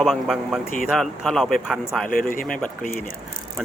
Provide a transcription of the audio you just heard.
บางทีถ้าเราไปพันสายเลยโดยที่ไม่บัดกรีเนี่ยมัน